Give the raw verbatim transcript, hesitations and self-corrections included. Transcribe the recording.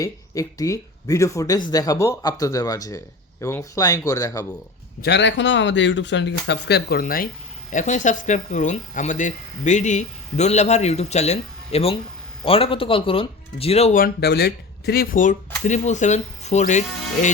একটি video footage দেখাবো আপনাদের মাঝে এবং ফ্লাইং করে দেখাবো। যারা এখনও আমাদের ইউটিউব চ্যানেলটিকে সাবস্ক্রাইব করেন নাই, এখনই সাবস্ক্রাইব করুন আমাদের বিডি ড্রোন লাভার ইউটিউব চ্যানেল এবং অর্ডার করতে কল করুন zero one double eight three four triple seven four eight.